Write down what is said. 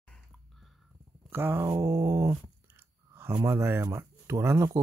ガオ浜田山虎の子。